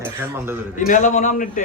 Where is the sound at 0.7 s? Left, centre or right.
Left.